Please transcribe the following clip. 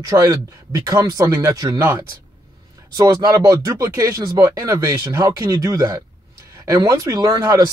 Try to become something that you're not. So it's not about duplication, it's about innovation. How can you do that? And once we learn how to